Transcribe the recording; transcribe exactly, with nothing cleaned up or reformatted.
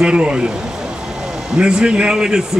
Здоров'я, не звільняли від.